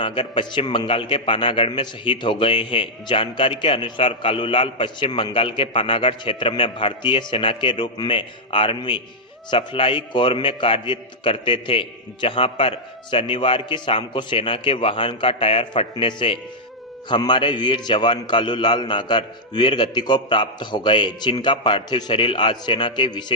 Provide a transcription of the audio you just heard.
नागर पश्चिम बंगाल के पानागढ़ में शहीद हो गए हैं। जानकारी के अनुसार कालूलाल पश्चिम बंगाल के पानागढ़ क्षेत्र में भारतीय सेना के रूप में army supply corps में कार्य करते थे, जहां पर शनिवार की शाम को सेना के वाहन का टायर फटने से हमारे वीर जवान कालूलाल नागर वीर गति को प्राप्त हो गए, जिनका पार्थिव शरीर आज सेना के विशेष।